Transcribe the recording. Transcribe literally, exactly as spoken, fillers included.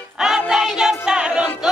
Отойдем в сторонку.